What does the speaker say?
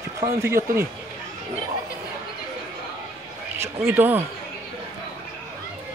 파란색이었더니 우와, 짱이다.